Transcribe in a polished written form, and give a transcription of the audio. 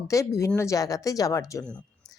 বিভিন্ন জায়গাতে যাওয়ার জন্য।